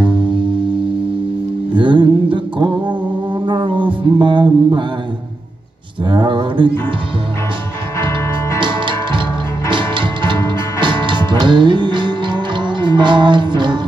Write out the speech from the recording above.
In the corner of my mind, staring deep down, spraying all my.